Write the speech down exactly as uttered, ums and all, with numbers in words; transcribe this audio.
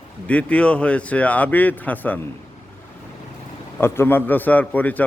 দ্বিতীয় হয়েছে আবিদ হাসান। অত্র মাদ্রাসার পরিচালক।